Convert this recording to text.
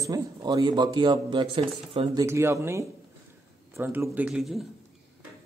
इसमें। और ये बाकी आप back side front देख लिया आपने, फ्रंट लुक देख लीजिए।